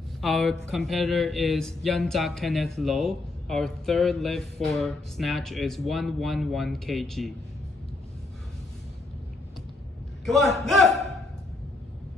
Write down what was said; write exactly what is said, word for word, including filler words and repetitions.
Our competitor is Yanta Kenneth Low. Our third lift for snatch is one one one kilograms. Come on, lift!